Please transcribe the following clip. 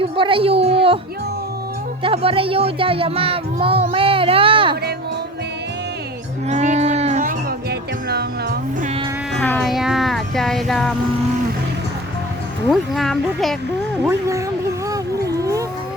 อยู่บ่ได้อยู่ อยู่ เจ้าบ่ได้อยู่ เจ้าอย่ามาโมแม่เด้อ บ่ได้โมเม มีคนร้องบอกยายจำลองร้องไห้ อายอ่ะ ใจดำ อุ้ย งามแท้ๆ เด้อ อุ้ย งามแท้ๆ อีหลี